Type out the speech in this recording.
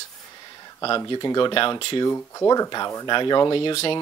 You can go down to quarter power. Now you're only using